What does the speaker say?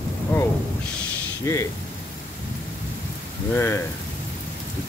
Oh, shit. Man. The